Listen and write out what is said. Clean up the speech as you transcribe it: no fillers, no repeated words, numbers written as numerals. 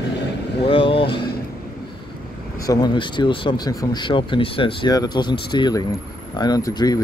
Well, someone who steals something from a shop and he says, yeah, that wasn't stealing. I don't agree with.